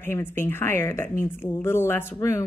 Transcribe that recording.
Payments being higher, that means a little less room.